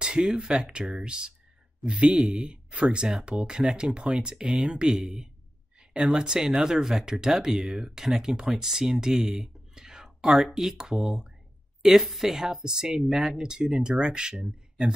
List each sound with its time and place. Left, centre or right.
0.0 s speech: right
1.8 s speech: centre
2.1 s speech: right